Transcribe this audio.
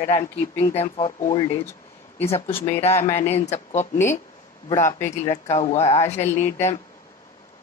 I am keeping them for old age. ये सब कुछ मेरा है, मैंने इन सबको अपने बुढ़ापे के लिए रखा हुआ है। I shall need them.